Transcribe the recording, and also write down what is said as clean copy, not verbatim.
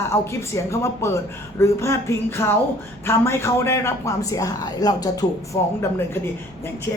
เอาคลิปเสียงเขามาเปิด หรือพาดพิงเขาทำให้เขาได้รับความเสียหาย เราจะถูกฟ้องดำเนินคดี อย่างเช่น